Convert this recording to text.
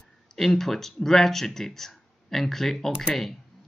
Input regedit and click OK.